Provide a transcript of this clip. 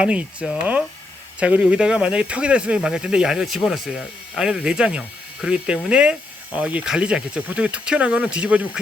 반응 있죠. 자, 그리고 여기다가 만약에 턱에다 했으면 망할 텐데 이 안에다 집어넣었어요. 안에다 내장형. 그렇기 때문에 이게 갈리지 않겠죠. 보통 툭 튀어나온 거는 뒤집어지면.